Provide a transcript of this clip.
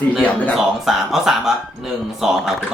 สี่เหลี่ยม หนึ่ง ด้วยกัน สองสามเอาสามอ่ะหนึ่งสองเอากู